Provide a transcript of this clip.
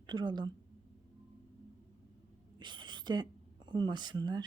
Duralım. Üst üste olmasınlar.